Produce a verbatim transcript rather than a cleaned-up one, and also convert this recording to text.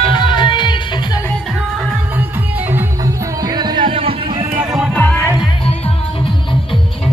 धीरे धीरे आगे बढ़ते, धीरे धीरे आगे बढ़ते रहिए।